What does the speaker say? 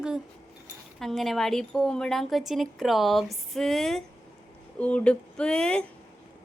അംഗനവാടി പോകുമ്പോഴാണ് കൊച്ചിന് ക്രോപ്സ്, ഉടുപ്പ്.